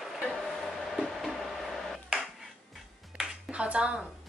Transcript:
가장